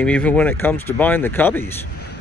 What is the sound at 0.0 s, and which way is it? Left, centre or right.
Speech, centre.